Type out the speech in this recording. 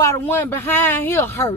Why the one behind here hurt.